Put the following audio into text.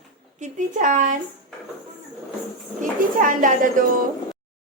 किती छान, किती छान दादा तो.